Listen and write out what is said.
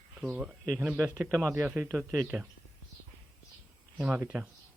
তো এখানে বেস্ট একটা মাদি আছে, এটা হচ্ছে এইটা, এই মাদিটা।